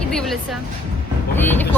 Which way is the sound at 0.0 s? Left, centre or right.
Centre.